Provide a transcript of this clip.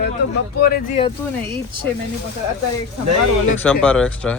તો બપોરે જે હતું ને ઈ જ છે મેન્યુ પર. અત્યારે એક સંભારો અલગ છે. એક સંભારો એક્સ્ટ્રા.